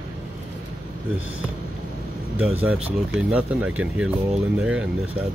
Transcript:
This does absolutely nothing. I can hear Lowell in there, and this